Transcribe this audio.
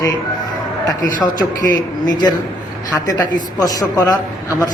তাকে স্বচক্ষে নিজের হাতে তাকে স্পর্শ করার আমার।